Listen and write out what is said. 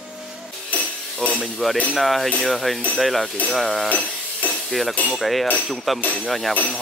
Ồ, mình vừa đến hình đây là kiểu như là kia là có một cái trung tâm kiểu như là nhà văn.